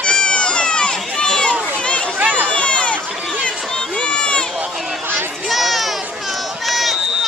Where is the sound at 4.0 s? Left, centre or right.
Left.